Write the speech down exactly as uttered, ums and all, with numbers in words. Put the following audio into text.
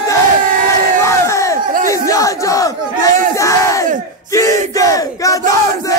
diecinueve, dieciocho, dieciséis, quince, catorce.